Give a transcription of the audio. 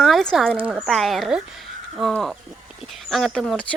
4 സാധനങ്ങൾ, പയർ അങ്ങനത്തെ മുറിച്ച്.